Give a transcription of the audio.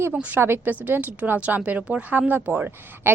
এবং সাবেক president Donald ট্রাম্পের উপর হামলার পর।